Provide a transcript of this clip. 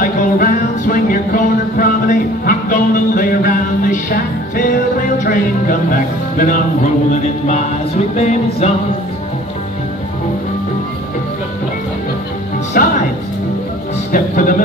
Cycle round, swing your corner, promenade. I'm gonna lay around the shack till the mail train come back. Then I'm rolling in my sweet baby's arms. Sides, step to the middle.